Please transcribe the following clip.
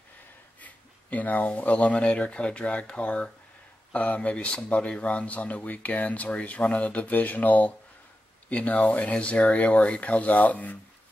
You know, eliminator kind of drag car. Maybe somebody runs on the weekends, or he's running a divisional, you know, in his area where he comes out and